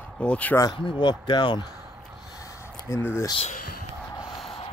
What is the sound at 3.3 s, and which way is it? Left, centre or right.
Speech, left.